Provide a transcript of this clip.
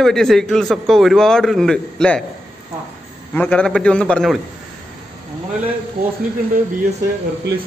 പറ്റിയ സൈക്കിൾസൊക്കെ ഒരുപാടുണ്ട് അല്ലേ? നമ്മൾ കടനെ പറ്റി ഒന്ന് പറഞ്ഞോളി. നമ്മളിൽ കോസ്മിക് ഉണ്ട്, BS, Hercules.